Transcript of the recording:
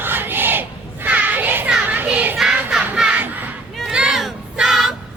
สาธิตสามัคคีสร้างสัมพันธ์หนึ่งสอง